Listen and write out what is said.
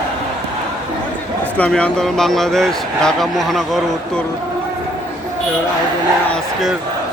ইসলামী আন্দোলন বাংলাদেশ ঢাকা মহানগর উত্তর এর আয়োজনে আজকের।